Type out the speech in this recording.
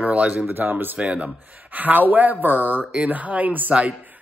Generalizing the Thomas fandom. However, in hindsight,